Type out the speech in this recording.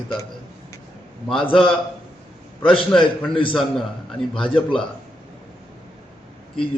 घेतात. माझा प्रश्न आहे फडणवीसांना आणि भाजपला की.